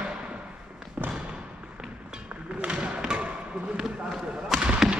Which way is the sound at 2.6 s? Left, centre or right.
Right.